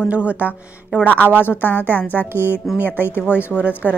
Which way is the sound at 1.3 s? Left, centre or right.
Left.